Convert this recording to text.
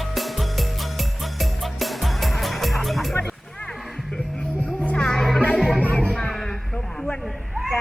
ลูกชายก็ได้บทเรียนมาครบถ้วน